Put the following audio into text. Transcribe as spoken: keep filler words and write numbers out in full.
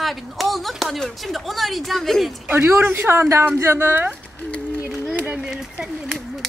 Abinin oğlunu tanıyorum. Şimdi onu arayacağım ve gelecek. Arıyorum şu anda amcanı. Yerimi duramıyorum. Sen benim.